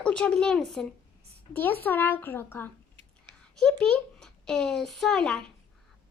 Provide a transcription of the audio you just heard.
Uçabilir misin diye sorar Kroko. Hippie söyler.